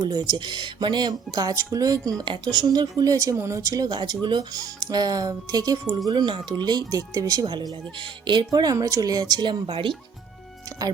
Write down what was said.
হয়েছে, মানে গাছগুলো এত সুন্দর ফুল হয়েছে, মনে হচ্ছিলো গাছগুলো থেকে ফুলগুলো না তুললেই দেখতে বেশি ভালো লাগে। এরপর আমরা চলে যাচ্ছিলাম বাড়ি। আর